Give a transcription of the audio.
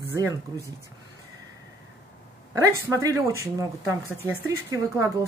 Дзен грузить. Раньше смотрели очень много. Там, кстати, я стрижки выкладывала.